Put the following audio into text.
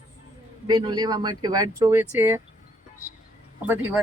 બેનો લેવા માટે વાટ જોવે છે. આ બધી.